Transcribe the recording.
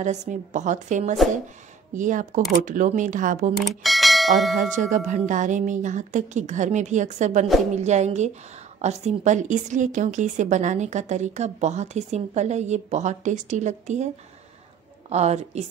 बनारस में बहुत फेमस है। ये आपको होटलों में, ढाबों में और हर जगह भंडारे में, यहाँ तक कि घर में भी अक्सर बनके मिल जाएंगे। और सिंपल इसलिए क्योंकि इसे बनाने का तरीका बहुत ही सिंपल है, ये बहुत टेस्टी लगती है। और इस